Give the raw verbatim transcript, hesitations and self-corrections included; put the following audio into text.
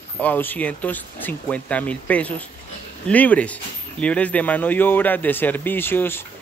A doscientos cincuenta mil pesos libres, libres de mano de obra, de servicios.